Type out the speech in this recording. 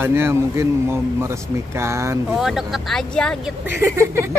Hanya mungkin mau meresmikan gitu. Oh, deket aja gitu.